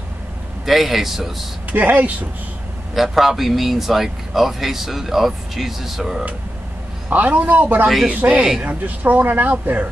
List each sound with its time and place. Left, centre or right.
0.7 s speech: centre
1.7 s speech: right
2.9 s speech: centre
7.1 s speech: right
8.3 s speech: centre
8.6 s speech: right